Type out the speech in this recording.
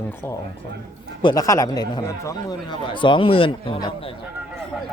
ข้อของคอเปิดราคาหลายปานใดนะครับ 20,000ครับ 20,000ครับ ได้ครับ